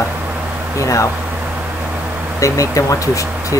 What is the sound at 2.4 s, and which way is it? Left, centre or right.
Speech, left.